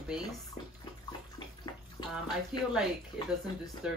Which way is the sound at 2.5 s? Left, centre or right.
Centre.